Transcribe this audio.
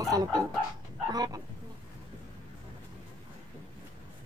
Cellophane. O harapan.